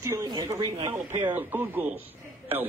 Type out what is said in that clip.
Stealing a pair of Googles.